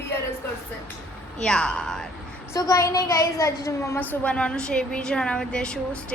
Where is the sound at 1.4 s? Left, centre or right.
Centre.